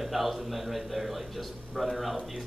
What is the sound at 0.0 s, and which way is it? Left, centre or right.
Speech, centre.